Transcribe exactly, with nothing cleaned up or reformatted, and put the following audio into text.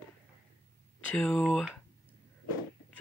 two,